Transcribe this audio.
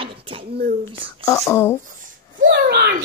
Type moves. Uh-oh. Forearm.